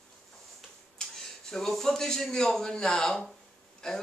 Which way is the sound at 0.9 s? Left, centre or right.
Centre.